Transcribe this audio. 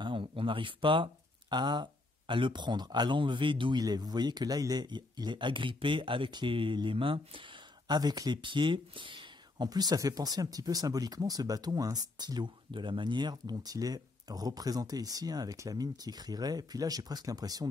Hein, on n'arrive pas à le prendre, à l'enlever d'où il est. Vous voyez que là, il est agrippé avec les mains, avec les pieds. En plus, ça fait penser un petit peu symboliquement ce bâton à un stylo, de la manière dont il est représenté ici, hein, avec la mine qui écrirait. Et puis là, j'ai presque l'impression